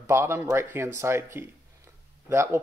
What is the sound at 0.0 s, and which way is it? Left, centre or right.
Speech, right.